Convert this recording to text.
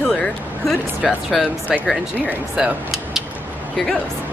Killer hood struts from Spyker Engineering. So here goes.